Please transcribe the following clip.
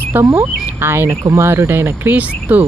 ఆయన కుమారుడైన క్రీస్తు.